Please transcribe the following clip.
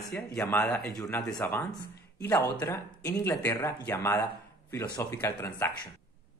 Llamada el Journal des Savants y la otra en Inglaterra llamada Philosophical Transactions.